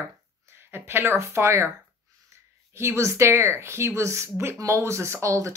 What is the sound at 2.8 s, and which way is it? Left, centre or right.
Speech, right.